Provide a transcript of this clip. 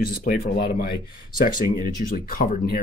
Use this plate for a lot of my sexing, and it's usually covered in hair.